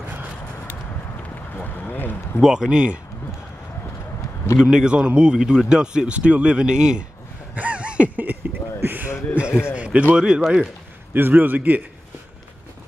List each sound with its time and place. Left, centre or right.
1.6 s speech: left
2.4 s speech: centre
4.6 s speech: centre
7.5 s a sound: right
8.4 s a sound: right
9.3 s speech: centre
11.1 s a man's voice: right